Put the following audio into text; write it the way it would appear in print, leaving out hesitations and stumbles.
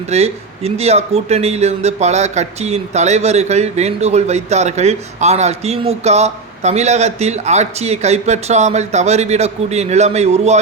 என்று இந்தியா கூட்டணியிலிருந்து பல கட்சியின் தலைவர்கள் வேண்டுகோள் வைத்தார்கள். ஆனால் திமுக தமிழகத்தில் ஆட்சியை கைப்பற்றாமல் தவறிவிடக்கூடிய நிலைமை.